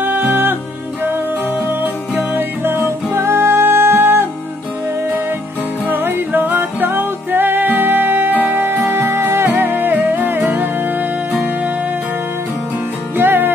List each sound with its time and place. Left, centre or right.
0.0 s music: right
1.7 s music: right
5.9 s music: right
13.2 s music: right